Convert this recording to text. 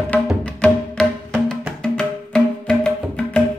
(no speech)